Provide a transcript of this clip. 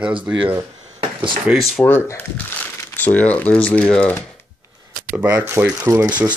Has the space for it. So yeah, there's the backplate cooling system.